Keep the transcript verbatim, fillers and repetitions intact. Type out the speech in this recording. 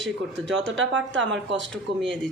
করতো, যতটা পারতো আমার কষ্ট কমিয়ে দিত।